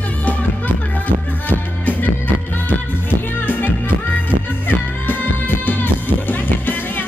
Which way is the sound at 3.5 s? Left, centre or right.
Left.